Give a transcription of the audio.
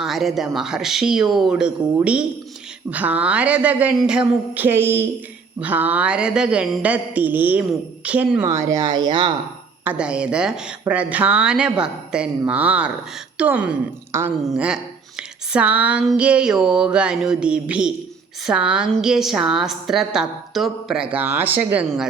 നാരദ മഹർഷിയോട് കൂടി ഭാരതഖണ്ഡമുഖ്യൈ ഭാരതഖണ്ഡത്തിലെ മുഖ്യന്മാരായ, അതായത് പ്രധാന ഭക്തന്മാർ, ത്വം അങ്ങ്, സാംഖ്യയോഗനുദിഭി സാംഖ്യശാസ്ത്ര തത്വപ്രകാശകങ്ങളോട്.